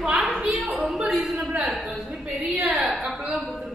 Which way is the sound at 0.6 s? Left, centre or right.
Right.